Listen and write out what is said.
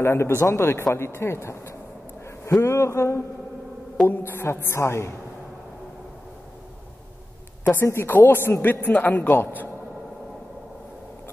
Eine besondere Qualität hat. Höre und verzeih. Das sind die großen Bitten an Gott.